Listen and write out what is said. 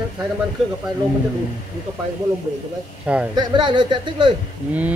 ใส่น้ำมันเครื่องเข้าไปลมมันจะดูดเข้าไปว่าลมเบรกใช่ไหม ใช่ แตะไม่ได้เลยแตะติ๊กเลย